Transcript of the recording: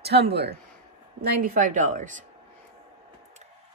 Tumbler, $95.